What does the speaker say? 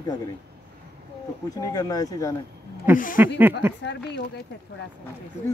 क्या करें? तो कुछ नहीं करना, ऐसे जाना है। अभी सर भी हो गए थे थोड़ा सा।